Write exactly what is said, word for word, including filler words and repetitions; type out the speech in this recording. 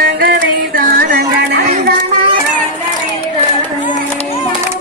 தானங்களை.